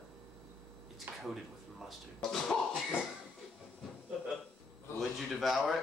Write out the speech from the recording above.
It's coated with mustard. Would you devour it?